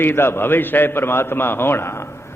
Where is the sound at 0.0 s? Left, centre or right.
Left.